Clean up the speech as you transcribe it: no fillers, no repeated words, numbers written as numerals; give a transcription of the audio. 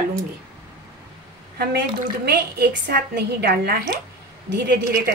डालूंगी। हमें दूध में एक साथ नहीं डालना है, धीरे धीरे।